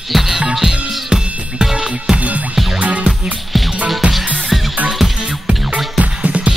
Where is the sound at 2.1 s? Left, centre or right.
Right.